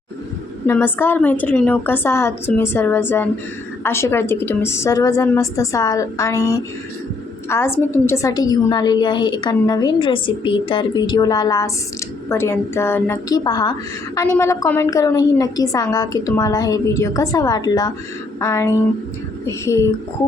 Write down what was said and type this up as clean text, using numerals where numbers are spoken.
नमस्कार मैत्रिणींनो, कसा आहात तुम्ही सर्वजण? आशा करते की तुम्ही सर्वजण मस्त असाल. आणि आज मी तुमच्यासाठी घेऊन आलेली आहे एका नवीन रेसिपी. तर व्हिडिओला लास्टपर्यंत नक्की पहा आणि मला कॉमेंट करूनही नक्की सांगा की तुम्हाला हे व्हिडिओ कसा वाटला. आणि हे खूप.